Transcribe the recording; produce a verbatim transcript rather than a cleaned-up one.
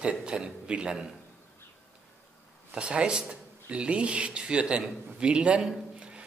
Willen. Das heißt, Licht für den Willen.